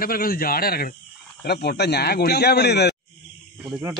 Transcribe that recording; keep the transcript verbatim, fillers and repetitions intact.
ജാട ഇറക്കണം. എടാ പൊട്ട, ഞാൻ കുളിക്കാൻ വേണ്ടി. കുളിക്കണ.